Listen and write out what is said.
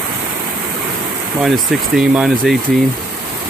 Minus 16, minus 18.